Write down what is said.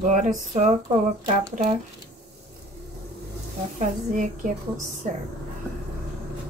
Agora é só colocar pra fazer aqui a conserva.